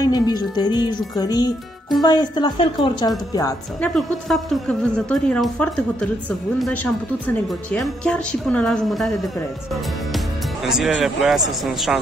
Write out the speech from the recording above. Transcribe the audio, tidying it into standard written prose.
Haine, bijuterii, jucării, cumva este la fel ca orice altă piață. Ne-a plăcut faptul că vânzătorii erau foarte hotărâți să vândă și am putut să negociem chiar și până la jumătate de preț. În zilele ploioase sunt șanse.